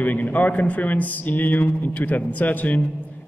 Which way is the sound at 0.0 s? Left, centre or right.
Left.